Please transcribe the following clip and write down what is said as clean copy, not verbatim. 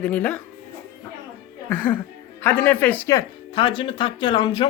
Nila. Hadi Nefes gel. Tacını tak gel amcam.